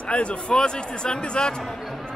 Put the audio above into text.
Also Vorsicht ist angesagt.